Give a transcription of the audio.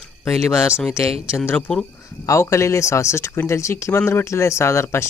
पहिली बाजार समिती आहे चंद्रपूर. आवक आलेली आहे 66 क्विंटलची. किमान दर भेटलेला आहे 6500.